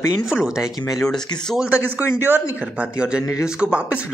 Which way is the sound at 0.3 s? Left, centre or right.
Centre.